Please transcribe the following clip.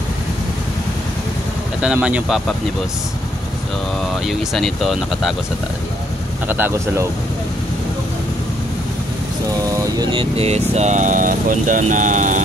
Ito naman yung pop-up ni boss. So, yung isa nito nakatago sa taas. Nakatago sa loob. So, unit is Honda na.